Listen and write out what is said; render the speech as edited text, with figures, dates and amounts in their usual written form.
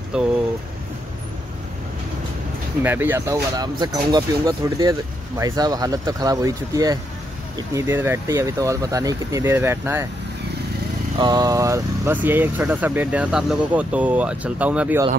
तो मैं भी जाता हूँ, आराम से खाऊंगा पीऊँगा थोड़ी देर। भाई साहब हालत तो ख़राब हो ही चुकी है इतनी देर बैठते ही, अभी तो और पता नहीं कितनी देर बैठना है। और बस यही एक छोटा सा अपडेट देना था आप लोगों को, तो चलता हूँ मैं भी। और हम।